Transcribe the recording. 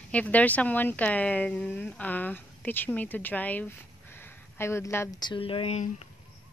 If there's someone can teach me to drive, I would love to learn.